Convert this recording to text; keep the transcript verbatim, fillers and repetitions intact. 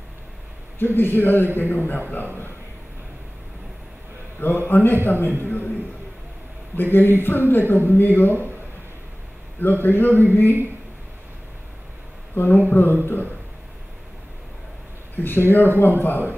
Yo quisiera de que no me aplauda, lo, honestamente lo digo, de que disfrute conmigo lo que yo viví con un productor, el señor Juan Fabri.